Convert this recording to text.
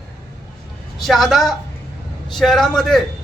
शहादा शहरामध्ये.